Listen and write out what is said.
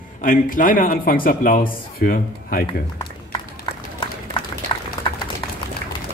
Ein kleiner Anfangsapplaus für Heike.